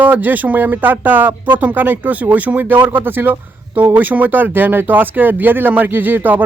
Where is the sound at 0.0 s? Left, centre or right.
Right.